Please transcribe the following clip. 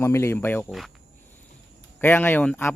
Mamili yung bayaw ko. Kaya ngayon,